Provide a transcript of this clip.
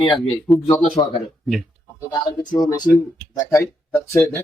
নিয়ে আসবে খুব যত্ন সহকারে। আপনাদের আরো কিছু মেশিন দেখাই হচ্ছে।